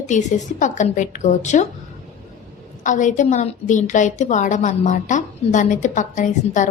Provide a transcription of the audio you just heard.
తీసేసి పక్కన పెట్టుకోవచ్చు. అదైతే మనం దీంట్లో అయితే వాడమన్నమాట. దాన్ని అయితే పక్కన వేసిన తర్వాత.